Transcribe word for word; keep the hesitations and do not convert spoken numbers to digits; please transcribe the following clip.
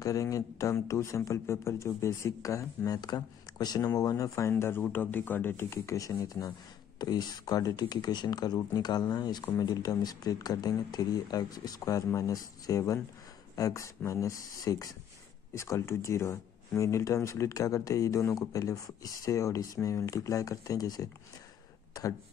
करेंगे term to sample paper जो basic का है मैथ का। Question number one है find the root of the quadratic equation इतना। तो इस क्वाड्रेटिक इक्वेशन का रूट निकालना है, इसको middle term split कर देंगे, three x square minus seven x minus six equal to zero है। Middle term split क्या करते हैं, ये दोनों को पहले इससे और इसमें मल्टीप्लाई करते हैं, जैसे।